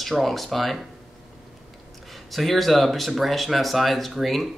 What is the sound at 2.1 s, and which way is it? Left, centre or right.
Speech, centre.